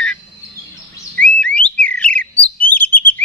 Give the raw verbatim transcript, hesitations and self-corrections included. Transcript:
(no speech)